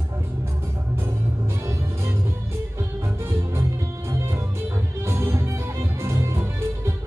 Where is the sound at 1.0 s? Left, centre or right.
Right.